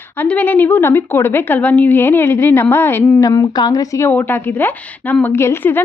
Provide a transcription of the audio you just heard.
ಅಂದಮೇಲೆ ನೀವು ನಮಗೆ ಕೊಡಬೇಕಲ್ವ? ನೀವು ಏನು ಹೇಳಿದ್ರಿ? ನಮ್ಮ ಕಾಂಗ್ರೆಸ್ಸಿಗೆ ಓಟ್ ಹಾಕಿದರೆ, ನಮ್ಮ ಗೆಲ್ಲಿಸಿದ್ರೆ.